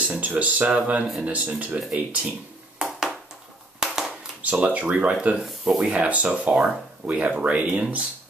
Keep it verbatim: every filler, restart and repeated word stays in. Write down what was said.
Into a seven and this into an eighteen. So let's rewrite the what we have so far. We have radians.